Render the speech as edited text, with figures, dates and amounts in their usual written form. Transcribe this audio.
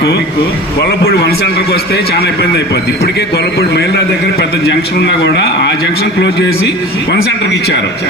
Gollapudi one సెంటర్కి వస్తే చాలా ఇబ్బంది అయిపోద్ది. ఇప్పటికే గొల్లపూడి మైల్రా దగ్గర పెద్ద జంక్షన్ ఉన్నా కూడా ఆ జంక్షన్ క్లోజ్ చేసి వన్ సెంటర్కి ఇచ్చారు.